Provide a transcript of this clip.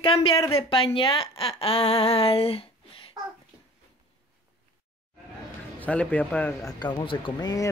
Cambiar de pañal. Sale, pues ya acabamos de comer.